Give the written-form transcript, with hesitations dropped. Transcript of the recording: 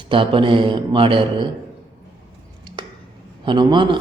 ಸ್ಥಾಪನೆ ಮಾಡ್ಯಾರ. ಹನುಮಾನ್.